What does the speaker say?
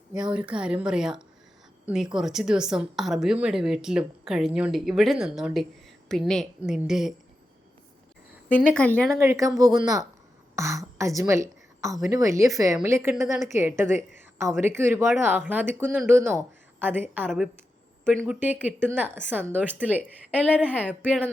ഞാൻ ഒരു കാര്യം പറയാം, നീ കുറച്ച് ദിവസം അറബിയമ്മയുടെ വീട്ടിലും കഴിഞ്ഞോണ്ടി, ഇവിടെ നിന്നോണ്ടി. പിന്നെ നിന്നെ കല്യാണം കഴിക്കാൻ പോകുന്ന അജ്മൽ, അവന് വലിയ ഫാമിലിയൊക്കെ ഉണ്ടെന്നാണ് കേട്ടത്. അവരൊക്കെ ഒരുപാട് ആഹ്ലാദിക്കുന്നുണ്ടെന്നോ? അതെ, അറബി പെൺകുട്ടിയെ കിട്ടുന്ന സന്തോഷത്തിൽ എല്ലാവരും ഹാപ്പിയാണെന്ന്.